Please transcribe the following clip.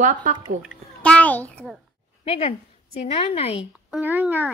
Gwapa ko. Megan, si nanay. Nanay.